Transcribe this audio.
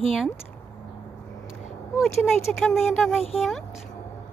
Hand? Would you like to come land on my hand?